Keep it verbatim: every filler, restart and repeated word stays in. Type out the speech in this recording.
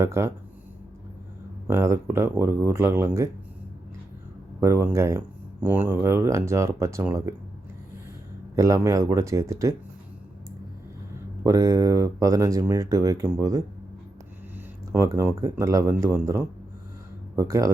அது கூட ஒரு உருளைக்கிழங்கு, ஒரு வெங்காயம், மூணு ஒரு அஞ்சாறு பச்சை மிளகு எல்லாமே அது கூட சேர்த்துட்டு ஒரு பதினஞ்சு மினிட்டு வைக்கும்போது நமக்கு நமக்கு நல்லா வெந்து வந்துடும். ஓகே, அது.